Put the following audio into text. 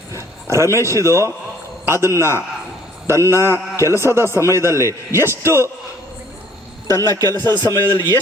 ರಮೇಶ್ ಇದು ಅದನ್ನ ತನ್ನ ಕೆಲಸದ ಸಮಯದಲ್ಲಿ ಎಷ್ಟು, ತನ್ನ ಕೆಲಸದ ಸಮಯದಲ್ಲಿ.